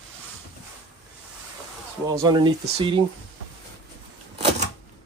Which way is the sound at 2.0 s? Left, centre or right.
Centre.